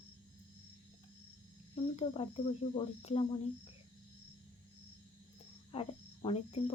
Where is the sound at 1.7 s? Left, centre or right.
Centre.